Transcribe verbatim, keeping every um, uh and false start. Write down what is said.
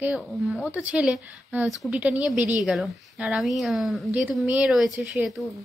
ও তো ছেলে, স্কুটিটা নিয়ে বেরিয়ে গেল। আর আমি যেহেতু মেয়ে রয়েছে সেহেতু।